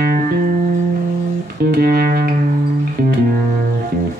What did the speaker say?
(no speech)